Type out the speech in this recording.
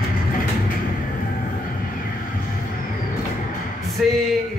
Sí.